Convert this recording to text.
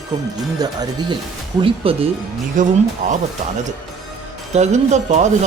இந்த அருவியில் குளிப்பது மிகவும் ஆபத்தானது. தகுந்த பாதுகாப்பு.